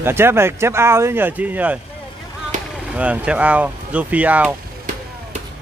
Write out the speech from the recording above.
Cá chép này, chép ao chứ nhỉ chị nhỉ? Vâng, chép ao, rô phi ao.